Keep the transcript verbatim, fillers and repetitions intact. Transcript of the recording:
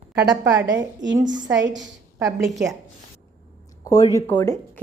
കടപ്പാട് insight Publica, Kozhikode.